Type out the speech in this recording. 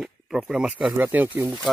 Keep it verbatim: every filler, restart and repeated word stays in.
Procurar mais caju, já tenho aqui um bocado.